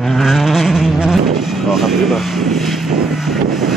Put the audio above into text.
รอครับพี่ก่อน